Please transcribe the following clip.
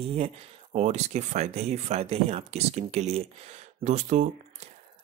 है और इसके फ़ायदे ही फ़ायदे हैं आपकी स्किन के लिए। दोस्तों।